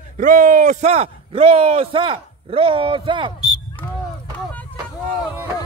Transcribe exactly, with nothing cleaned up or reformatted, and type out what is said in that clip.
Rosa, Rosa, Rosa.